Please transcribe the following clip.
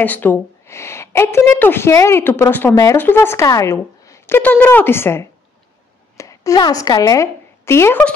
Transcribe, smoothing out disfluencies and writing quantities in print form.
Του. Έτεινε το χέρι του προς το μέρος του δασκάλου και τον ρώτησε: «Δάσκαλε, τι έχω